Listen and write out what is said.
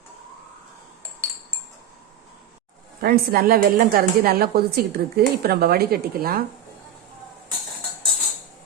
Friends, நல்லா வெல்லம் கரைஞ்சி நல்லா கொதிச்சிக்கிட்டு இருக்குது. இப்போ நம்ம வடிகட்டிக்கலாம்.